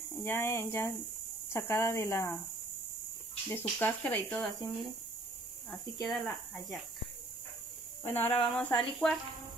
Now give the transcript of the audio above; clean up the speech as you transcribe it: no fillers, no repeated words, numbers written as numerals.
Ya sacada de su cáscara y todo así, miren. Así queda la hallaca. Bueno, ahora vamos a licuar.